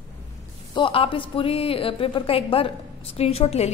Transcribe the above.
तो आप इस पूरी पेपर का एक बार स्क्रीनशॉट ले।